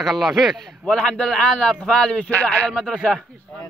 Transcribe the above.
الله فيك. والحمد لله الآن الأطفال بيسيروا على المدرسة.